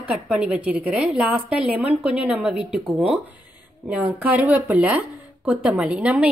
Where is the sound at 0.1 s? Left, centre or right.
Centre.